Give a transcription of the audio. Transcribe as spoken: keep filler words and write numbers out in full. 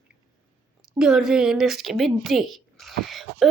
Gördüğünüz gibi değil.